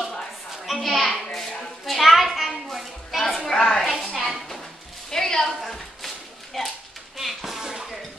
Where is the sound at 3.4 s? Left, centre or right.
Centre.